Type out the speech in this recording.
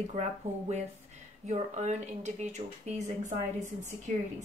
Grapple with your own individual fears, anxieties, insecurities.